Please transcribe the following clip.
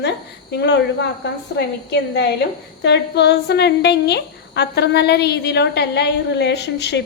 നിങ്ങൾ ഒഴിവാക്കാൻ ശ്രമിക്കുക. എന്തായാലും തേർഡ് പേഴ്സൺ ഉണ്ടെങ്കിൽ അത്ര നല്ല രീതിയിലോട്ടല്ല ഈ റിലേഷൻഷിപ്പ്.